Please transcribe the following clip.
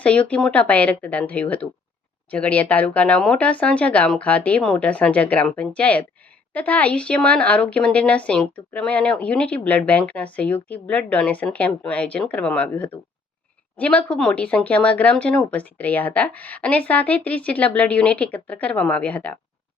સહયોગથી મોટા પાયે રક્તદાન થયું હતું. ઝઘડિયા તાલુકાના મોટા સાંજા ગામ ખાતે મોટા સાંજા ગ્રામ પંચાયત તથા આયુષ્યમાન આરોગ્ય મંદિરના સંયુક્ત ઉપક્રમે અને યુનિટી બ્લડ બેંકના સહયોગથી બ્લડ ડોનેશન કેમ્પનું આયોજન કરવામાં આવ્યું હતું, જેમાં ખૂબ મોટી સંખ્યામાં ગ્રામજનો ઉપસ્થિત રહ્યા હતા અને સાથે 30 જેટલા બ્લડ યુનિટ એકત્ર કરવામાં આવ્યા હતા.